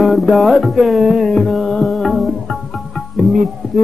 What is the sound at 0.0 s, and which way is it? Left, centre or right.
Music, centre.